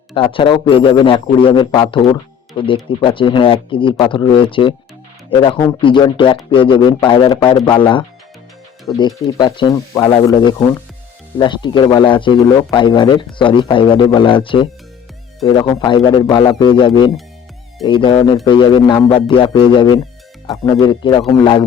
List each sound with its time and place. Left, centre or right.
0.1 s a man's voice: left